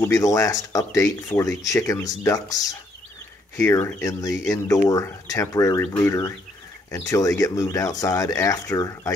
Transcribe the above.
Will be the last update for the chickens, ducks here in the indoor temporary brooder until they get moved outside after I